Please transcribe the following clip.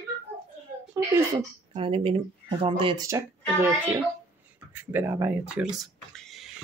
Ne yapıyorsun? Yani benim odamda yatacak. O da yatıyor. Beraber yatıyoruz.